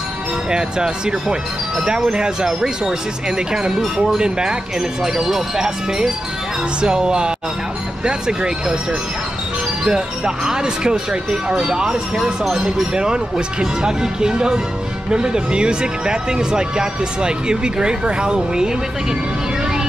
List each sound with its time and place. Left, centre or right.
0.5 s speech: centre
9.8 s speech: centre